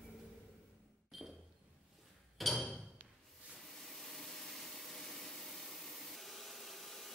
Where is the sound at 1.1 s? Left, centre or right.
Centre.